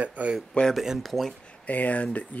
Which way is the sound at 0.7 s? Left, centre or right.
Centre.